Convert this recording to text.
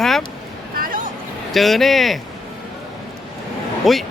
ครับ เจอแน่ อุ้ย